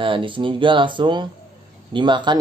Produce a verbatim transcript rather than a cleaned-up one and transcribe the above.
Nah, di sini juga langsung dimakan.